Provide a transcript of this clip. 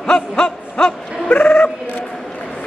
Hop, hop, hop.